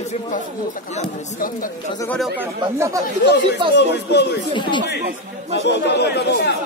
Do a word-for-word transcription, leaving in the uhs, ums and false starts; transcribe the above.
Mas agora ele está a jogar. Boa, Luís, boa, Luís, boa, Luís. Tá bom, tá bom, tá bom.